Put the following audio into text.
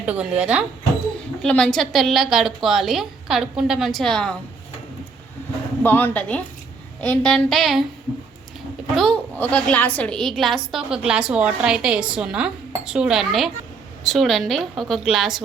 ఉంది కదా, ఇట్లా మంచిగా తెల్లగా కడుక్కోవాలి. కడుక్కుంటే మంచిగా బాగుంటుంది. ఏంటంటే ఇప్పుడు ఒక గ్లాసుడు, ఈ గ్లాస్తో ఒక గ్లాస్ వాటర్ అయితే వేస్తున్నా. చూడండి చూడండి, ఒక గ్లాస్.